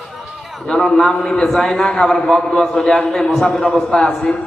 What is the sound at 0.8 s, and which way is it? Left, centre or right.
A man's voice, centre.